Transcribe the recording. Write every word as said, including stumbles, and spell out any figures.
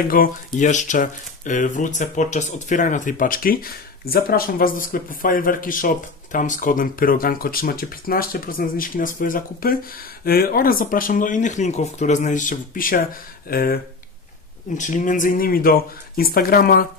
Tego jeszcze wrócę podczas otwierania tej paczki. Zapraszam Was do sklepu Fajerwerki Shop, tam z kodem Pyroganko otrzymacie piętnaście procent zniżki na swoje zakupy oraz zapraszam do innych linków, które znajdziecie w opisie, czyli między innymi do Instagrama.